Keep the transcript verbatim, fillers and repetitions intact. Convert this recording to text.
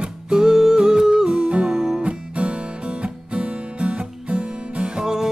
Ooh.